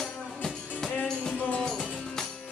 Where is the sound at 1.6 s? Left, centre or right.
Centre.